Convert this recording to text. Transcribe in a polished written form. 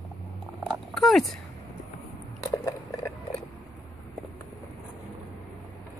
Kurt.